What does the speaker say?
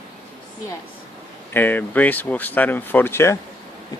Yes. Base było w starym forcie. I